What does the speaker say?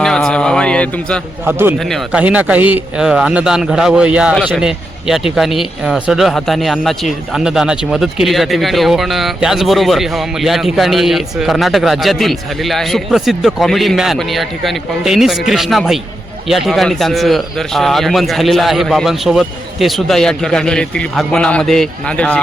धन्यवाद साहेब, आभारी आहे तुमचा. हातून धन्यवाद. काही ना काही अन्नदान घडावं या आशेने या ठिकाणी सढळ हाताने अन्नदानाची मदत केली जाते या ठिकाणी मित्र हो. आपण, त्याचबरोबर श्री हवा या ठिकाणी महाराजांचं कर्नाटक राज्यातील आगमन झालेलं आहे. सुप्रसिद्ध कॉमेडी मॅन तरी आपण या ठिकाणी पाहू शकता टेनिस मित्रांनो, कृष्णाभाई या ठिकाणी त्यांचं दर्शन या ठिकाणी आगमन झालेलं आहे. चालू आहे. बाबांसोबत ते सुद्धा या ठिकाणी येथील आगमनामध्ये नांदेड.